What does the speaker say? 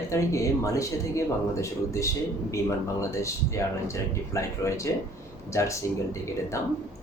তারিখে মালয়েশিয়া থেকে বাংলাদেশের উদ্দেশ্যে বিমান বাংলাদেশ এয়ারলাইন্সের একটি ফ্লাইট রয়েছে, যার সিঙ্গেল টিকিটের দাম